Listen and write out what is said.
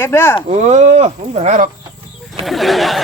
เด้อ เออ บ่มีปัญหาดอก